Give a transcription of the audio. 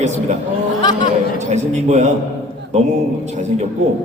하겠습니다. 네, 잘생긴 거야. 너무 잘생겼고.